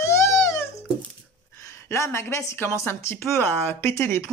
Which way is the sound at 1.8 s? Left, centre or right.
Left.